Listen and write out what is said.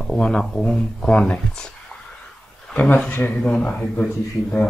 ونقوم connect. كما تشاهدون أحبتي في الله.